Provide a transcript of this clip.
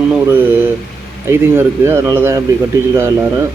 ஒரு ஐதீகம் இருக்குது. அதனால தான் இப்படி கட்டி வச்சுருக்காங்க எல்லோரும்.